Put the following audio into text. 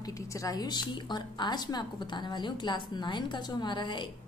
आपकी टीचर आयुषी और आज मैं आपको बताने वाली हूँ क्लास 9 का जो हमारा है।